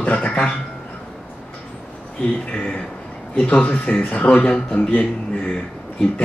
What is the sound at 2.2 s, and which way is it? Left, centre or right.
Speech, centre.